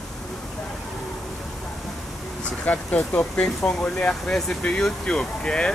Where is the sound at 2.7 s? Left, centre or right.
Left.